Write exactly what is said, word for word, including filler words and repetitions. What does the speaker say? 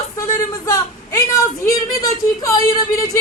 Hastalarımıza en az yirmi dakika ayırabileceğimiz.